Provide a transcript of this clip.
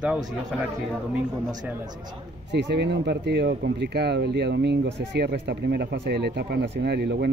Y ojalá que el domingo no sea la excepción. Sí, se viene un partido complicado el día domingo, se cierra esta primera fase de la etapa nacional y lo bueno.